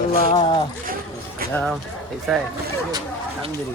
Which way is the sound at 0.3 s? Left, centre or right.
Centre.